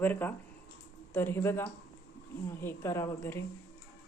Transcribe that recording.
बरं का. तर हे बघा, हे करा वगैरे.